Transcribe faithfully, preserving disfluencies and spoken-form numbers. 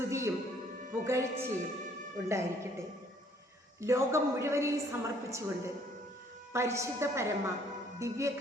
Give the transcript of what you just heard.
സ്തുതിയും പുകഴ്ചയും ഉണ്ടായിരിക്കട്ടെ. ലോകം മുഴുവനെയും സമർപ്പിച്ചുകൊണ്ട് പരിശുദ്ധ പരമ ദിവ്യ.